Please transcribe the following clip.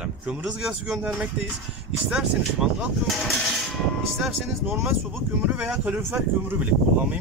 Kömür ızgarası göndermekteyiz. İsterseniz mangal kömürü, isterseniz normal soba kömürü veya kalorifer kömürü bile kullanma.